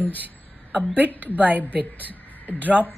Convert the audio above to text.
A bit by bit, drop.